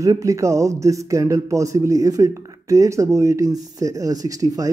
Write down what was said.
Replica of this candle possibly if it trades above 1865.